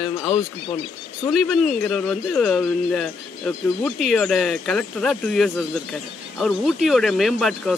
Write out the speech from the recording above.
ஹவுஸ்க்கு போனோம். சுலிவன்ங்கிறவர் வந்து இந்த ஊட்டியோட கலெக்டராக 2 இயர்ஸ் இருந்திருக்காரு. அவர் ஊட்டியோட மேம்பாட்டுக்கோசரம்.